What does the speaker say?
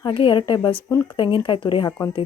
ಹಾಗೆ 2 table spoon ತೆಂಗಿನಕಾಯಿ ತುರಿ ಹಾಕ್ಕೊತಿದ್ದೀನಿ.